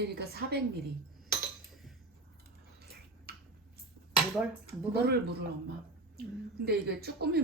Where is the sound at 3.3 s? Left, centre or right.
Right.